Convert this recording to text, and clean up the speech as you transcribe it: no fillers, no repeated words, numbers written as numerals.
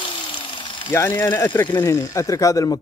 يعني أنا اترك من هنا، اترك هذا.